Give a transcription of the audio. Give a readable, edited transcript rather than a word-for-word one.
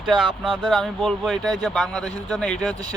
এটা আপনাদের আমি বলবো এটাই যে বাংলাদেশের জন্য এটা হচ্ছে।